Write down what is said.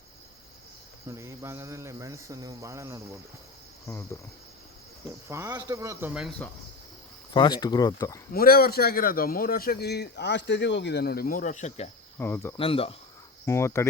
ನೋಡಿ, ಈ ಭಾಗದಲ್ಲಿ ಮೆಣಸು ನೀವು ಭಾಳ ನೋಡ್ಬೋದು. ಫಾಸ್ಟ್ ಗ್ರೋತು ಮೆಣಸು. Fast growth. 3 ವರ್ಷ ಆಗಿರೋದು, 3 ವರ್ಷಕ್ಕೆ ಆ ಸ್ಟೇಜಿಗೆ ಹೋಗಿದೆ ನೋಡಿ, 3 ವರ್ಷಕ್ಕೆ. ನಂದು. 30 ಅಡಿ.